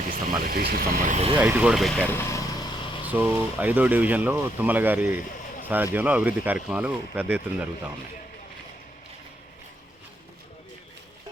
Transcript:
స్తంభాలు, తీసిన స్తంభాలకి హైట్ కూడా పెట్టారు. సో 5వ డివిజన్లో తుమ్మల గారి సారథ్యంలో అభివృద్ధి కార్యక్రమాలు పెద్ద ఎత్తున జరుగుతూ ఉన్నాయి.